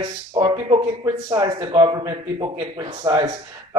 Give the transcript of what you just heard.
Or people can criticize the government, people can criticize